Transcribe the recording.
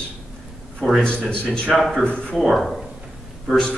For instance, in chapter 4, verse